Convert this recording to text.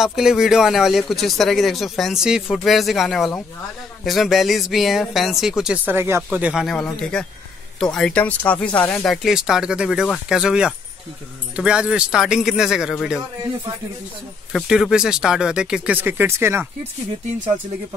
आपके लिए वीडियो आने वाली है कुछ इस तरह की, देखो फैंसी फुटवेयर दिखाने वाला हूँ। इसमें बेलीज भी हैं फैंसी, कुछ इस तरह की आपको दिखाने वाला हूँ, ठीक है। तो आइटम्स काफ़ी सारे हैं, डायरेक्टली स्टार्ट करते हैं वीडियो का। कैसे हो भैया? ठीक है। तो भैया आज स्टार्टिंग कितने से करो वीडियो? 50 रुपीज़ से स्टार्ट हो जाते हैं। किस किस के किड्स के ना? किड्स की भी 3 साल से लेके।